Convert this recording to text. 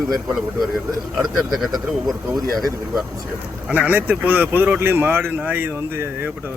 மேற்கொள்ளப்பட்டு வருகிறது. அடுத்தடுத்த கட்டத்தில் ஒவ்வொரு தொகுதியாக இது விரிவாக்கம் செய்யப்படும். ஆனால் அனைத்து பொது ரோட்லையும் மாடு, நாய் இது வந்து ஏகப்பட்ட.